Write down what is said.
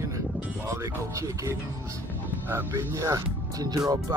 My little chickens. Happy Ginger up.